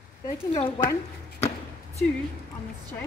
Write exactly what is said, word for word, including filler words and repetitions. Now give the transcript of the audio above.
They can go one, two on this chain.